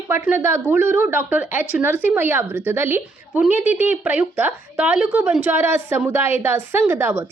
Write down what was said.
ಪಟ್ಟಣದ Gulur doctor H Narasimhaiah ವೃತ್ತದಲ್ಲಿ ಪುಣ್ಯತಿಥಿ ಪ್ರಯುಕ್ತ ತಾಲೂಕು ಬಂಜಾರ ಸಮುದಾಯದ ಸಂಘದ.